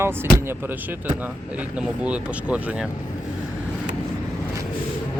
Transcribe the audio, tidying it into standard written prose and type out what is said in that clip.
Сидіння перешите, на рідному були пошкодження.